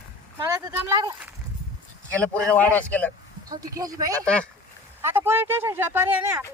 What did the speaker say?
मला तर दम लागला. केलं पूर्ण वाढवास केलं. हो, ती गेली बाई. आता. आता पोलीस स्टेशन पर्याय नाही आपल्याला.